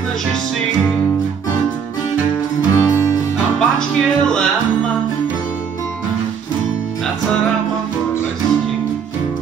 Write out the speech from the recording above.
На часы, на пачке Лэма, нацарапав «прости».